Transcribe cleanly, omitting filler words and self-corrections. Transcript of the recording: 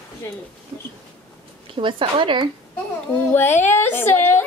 Okay, what's that letter? Where is it?